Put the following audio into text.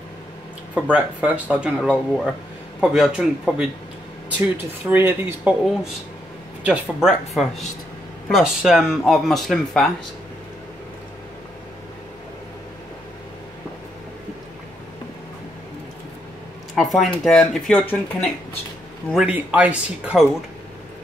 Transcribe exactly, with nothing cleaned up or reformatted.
For breakfast, I drink a lot of water. Probably I drink probably two to three of these bottles just for breakfast. Plus um, of my Slim Fast. I find um, if you're drinking it really icy cold,